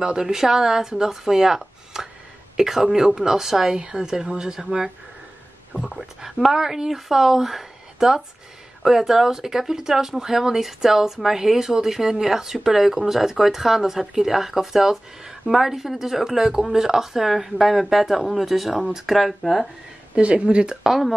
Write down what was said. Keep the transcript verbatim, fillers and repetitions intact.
Wel door Luciana. Toen dacht ik van ja, ik ga ook nu openen als zij aan de telefoon zit, zeg maar. Heel awkward. Maar in ieder geval dat. Oh ja, trouwens, ik heb jullie trouwens nog helemaal niet verteld. Maar Hazel, die vindt het nu echt super leuk om dus uit de kooi te gaan. Dat heb ik jullie eigenlijk al verteld. Maar die vindt het dus ook leuk om dus achter bij mijn bed daaronder dus allemaal te kruipen. Dus ik moet dit allemaal